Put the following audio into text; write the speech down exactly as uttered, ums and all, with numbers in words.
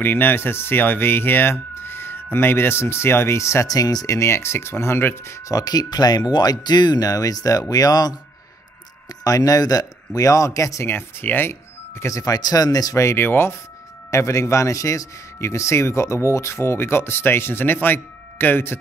Really know. It says C I V here, and maybe there's some C I V settings in the X six one hundred. So I'll keep playing. But what I do know is that we are, I know that we are getting F T eight, because if I turn this radio off, everything vanishes. You can see we've got the waterfall, we've got the stations, and if I go to